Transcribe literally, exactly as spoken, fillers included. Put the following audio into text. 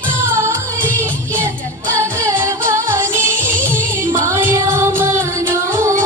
പാലിക്ക ഭഗവാനേ. മായാമനോ.